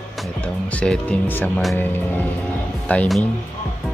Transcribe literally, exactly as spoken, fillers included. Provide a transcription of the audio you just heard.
Itong setting sa may timing.